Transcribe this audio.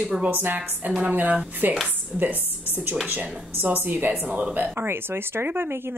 Super Bowl snacks, and then I'm gonna fix this situation. So I'll see you guys in a little bit. All right, so I started by making